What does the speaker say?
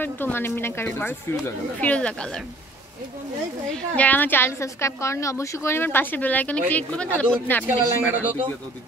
একদম মানে মিনাকারি ওয়ার্ক, ফিরোজা কালার। যারা আমার চ্যানেল সাবস্ক্রাইব করেননি অবশ্যই করে নেবেন, পাশে বেল আইকনে ক্লিক করবেন, তাহলে প্রতিদিন আপনি দেখতে পারবেন।